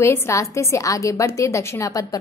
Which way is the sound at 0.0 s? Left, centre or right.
Left.